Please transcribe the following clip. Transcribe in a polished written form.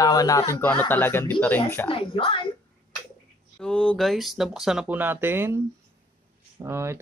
Malaman natin kung ano talagang diferensya. So guys, nabuksan na po natin. Ito.